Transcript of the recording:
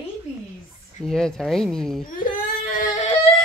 Babies. Yeah, tiny.